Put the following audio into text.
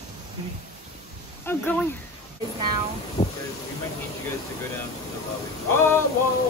I'm going now. Guys, we might need you guys to go down to the lobby. Oh, whoa!